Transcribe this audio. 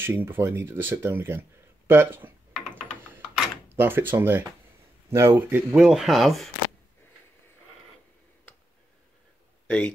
Machine before I needed to sit down again. But that fits on there. Now it will have a